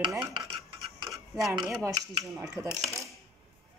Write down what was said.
Vermeye başlayacağım arkadaşlar.